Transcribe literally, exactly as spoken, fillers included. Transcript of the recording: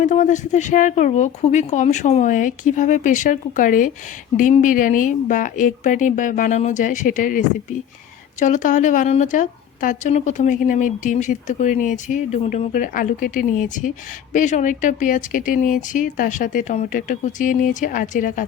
আমি তোমাদের সাথে শেয়ার করব খুবই কম সময়ে কিভাবে প্রেশার কুকারে ডিম বিরিয়ানি বা এগ বিরিয়ানি বানানো যায় সেটার রেসিপি। চলো তাহলে বানানো যাক। তার জন্য প্রথমে এখানে আমি ডিম সিদ্ধ করে নিয়েছি, ডুমো ডুমো করে আলু কেটে নিয়েছি, বেশ অনেকটা পেঁয়াজ কেটে নিয়েছি, তার সাথে টমেটো একটা কুচিয়ে নিয়েছি আর চেরা।